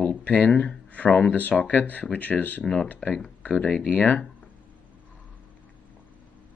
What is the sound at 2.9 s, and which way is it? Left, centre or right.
Speech, left.